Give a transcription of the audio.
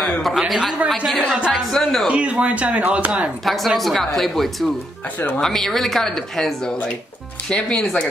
But I mean, I get it from PacSun though. He's wearing Champion all the time. PacSun also got Playboy too. I should have won. I mean, it really kind of depends though. Like, Champion is like a